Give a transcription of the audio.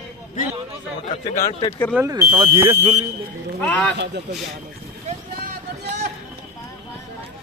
कते गांड टाइट कर ले रे, सब धीरे से झूल।